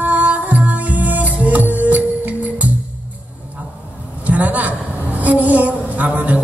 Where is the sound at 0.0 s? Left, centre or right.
Right.